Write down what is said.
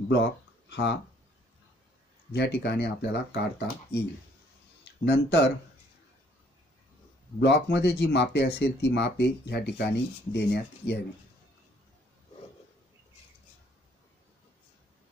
Block हा या ठिकाणी आपल्याला काढता येईल. नंतर ब्लॉकमध्ये जी मापे असेल ती मापे ह्या ठिकाणी देण्यात यावी.